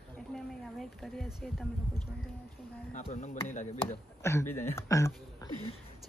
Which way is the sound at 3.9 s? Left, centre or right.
Centre.